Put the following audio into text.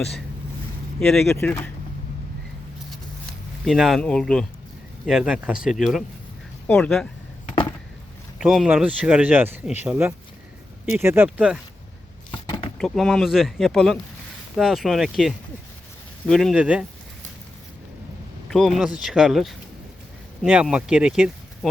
Yere götürüp binanın olduğu yerden kastediyorum. Orada tohumlarımızı çıkaracağız inşallah. İlk etapta toplamamızı yapalım. Daha sonraki bölümde de tohum nasıl çıkarılır, ne yapmak gerekir?